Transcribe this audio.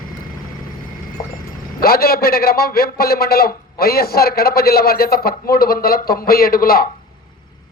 గాజులపేట గ్రామం, వేంపల్లి మండలం, వైఎస్ఆర్ కడప జిల్లా వారి జత 1390 అడుగుల.